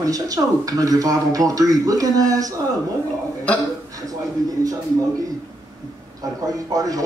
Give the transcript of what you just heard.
Shut your, can I get 5 on pump 3? Looking ass up, boy. Oh, okay. That's why you been getting chubby, low key. The craziest part is.